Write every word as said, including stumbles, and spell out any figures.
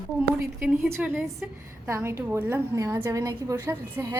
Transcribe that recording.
ওমর ঈদকে নিয়ে চলে এসেছে। তা আমি একটু বললাম নেওয়া যাবে নাকি প্রসাদ, বলছে হ্যাঁ।